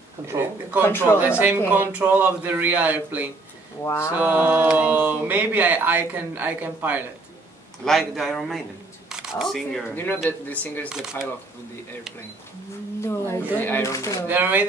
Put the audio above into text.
Control. The control, the same control of the real airplane. Wow. So maybe I can pilot. Like the Iron Maiden singer. Do you know that the singer is the pilot of the airplane? No, I don't think The Iron so. The Iron Maiden.